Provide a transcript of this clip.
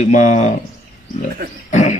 Ma.